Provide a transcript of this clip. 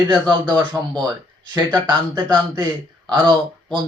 Result দেওয়া সম্ভব, সেটা টানতে টানতে আরো।